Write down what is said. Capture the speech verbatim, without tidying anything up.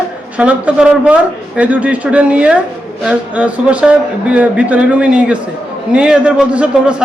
শনাক্ত করার পর এই দুটি স্টুডেন্ট নিয়ে সুপার সাহেব ভিতরে রুমে নিয়ে গেছে। নিয়ে এদের বলতেছে তোমরা।